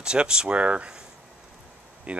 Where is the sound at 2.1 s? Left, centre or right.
Right.